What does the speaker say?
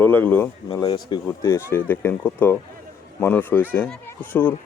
ভালো লাগলো মেলায় আজকে ঘুরতে এসে। দেখেন কত মানুষ হয়েছে, প্রচুর।